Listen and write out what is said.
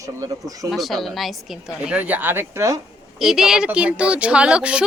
মাশাআল্লাহ, এটা খুব সুন্দর কালার। মাশাআল্লাহ, নাইস কিন্তু অনেক। এটার যে আরেকটা ঈদের কিন্তু ঝলক।